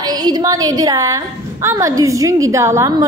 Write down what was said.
İdman edirəm, amma düzgün qidalanmıram.